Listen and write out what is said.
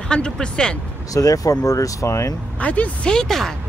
100%. So therefore murder's fine? I didn't say that.